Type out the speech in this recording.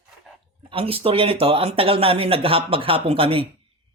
Ang istorya nito, ang tagal namin maghapon kami.